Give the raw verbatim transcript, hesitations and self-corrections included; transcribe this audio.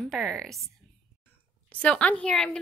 Numbers. So on here, I'm